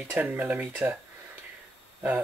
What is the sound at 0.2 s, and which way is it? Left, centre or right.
Speech, right.